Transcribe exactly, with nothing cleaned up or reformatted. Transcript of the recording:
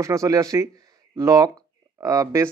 প্রশ্ন চলে আসি, লগ বেস।